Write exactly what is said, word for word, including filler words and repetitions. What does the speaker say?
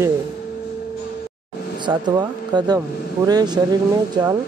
सातवां कदम, पूरे शरीर में जाल।